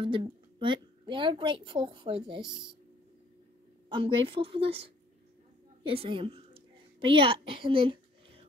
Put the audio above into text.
The what? We are grateful for this. I'm grateful for this? Yes, I am. But yeah, and then.